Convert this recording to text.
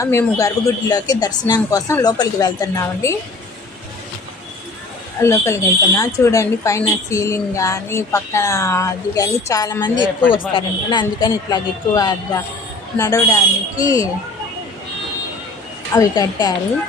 మేము గర్భగుడిలోకి దర్శనం కోసం లోపలికి వెళ్తున్నామండి. లోపలికి వెళ్తున్నా చూడండి, పైన సీలింగ్ కానీ పక్కన అది కానీ చాలా మంది ఎక్కువ వస్తారంట. అందుకని ఇట్లా ఎక్కువ నడవడానికి అవి కట్టారు.